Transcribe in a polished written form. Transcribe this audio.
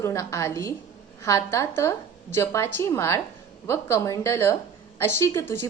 आली, हातात जपाची माळ व कमंडल, अशी ग तुझी.